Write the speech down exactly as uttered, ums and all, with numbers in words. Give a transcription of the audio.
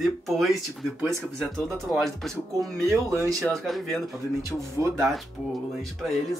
Depois, tipo, depois que eu fizer toda a trollagem, depois que eu comer o lanche, elas ficarem vendo, obviamente eu vou dar, tipo, o lanche pra eles.